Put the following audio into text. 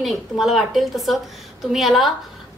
नाही, तुम्हाला वाटेल तसं तुम्ही याला.